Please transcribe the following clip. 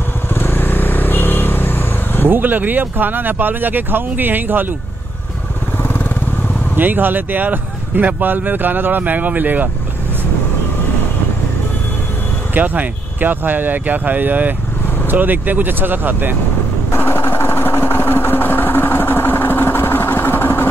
भूख लग रही है, अब खाना नेपाल में जाके खाऊं कि यहीं खा लूं? यहीं खा लेते हैं यार, नेपाल में खाना थोड़ा महंगा मिलेगा। क्या खाएं, क्या खाया जाए, क्या खाया जाए, चलो देखते हैं कुछ अच्छा सा खाते हैं।